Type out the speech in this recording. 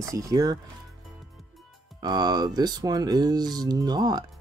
See here, this one is not.